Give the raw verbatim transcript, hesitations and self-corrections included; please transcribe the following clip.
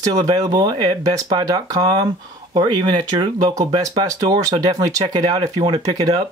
Still available at Best Buy dot com or even at your local Best Buy store, so definitely check it out if you want to pick it up.